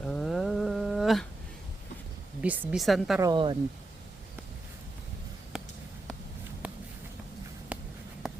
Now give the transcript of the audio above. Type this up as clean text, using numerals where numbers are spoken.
Bisbisan taron.